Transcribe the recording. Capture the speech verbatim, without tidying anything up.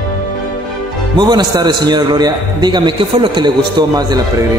Muy buenas tardes, señora Gloria. Dígame, ¿qué fue lo que le gustó más de la peregrinación?